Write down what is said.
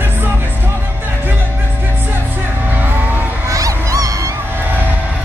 This song is called Immaculate Misconception.